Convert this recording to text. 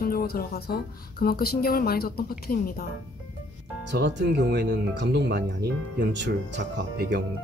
중점적으로 들어가서 그만큼 신경을 많이 썼던 파트입니다. 저 같은 경우에는 감독만이 아닌 연출, 작화, 배경,